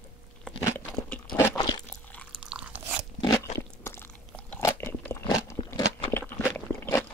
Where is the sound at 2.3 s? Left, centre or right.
Centre.